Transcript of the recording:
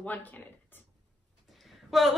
One candidate. Well,